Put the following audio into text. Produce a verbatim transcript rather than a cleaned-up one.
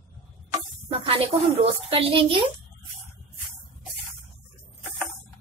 मखाने को हम रोस्ट कर लेंगे।